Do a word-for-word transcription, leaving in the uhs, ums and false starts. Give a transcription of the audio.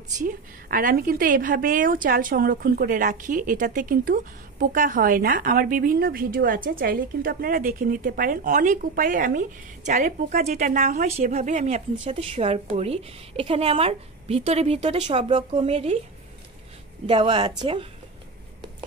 আর আমি কিন্তু এভাবেও চাল সংরক্ষণ করে রাখি, এটাতে কিন্তু পোকা হয় না। আমার বিভিন্ন ভিডিও আছে, চাইলে কিন্তু আপনারা দেখে নিতে পারেন। অনেক উপায়ে আমি চালের পোকা যেটা না হয় সেভাবে আমি আপনাদের সাথে শেয়ার করি। এখানে আমার ভিতরে ভিতরে সব রকমেরই দেওয়া আছে।